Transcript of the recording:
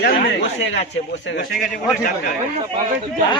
বসে গেছে, বসে গেছে।